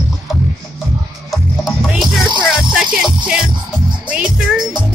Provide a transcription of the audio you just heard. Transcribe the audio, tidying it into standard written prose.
Wager for a second chance. Wager?